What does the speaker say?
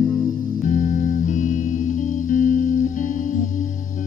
(no speech)